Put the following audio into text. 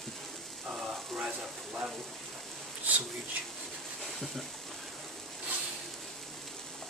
Rise up the level. Switch.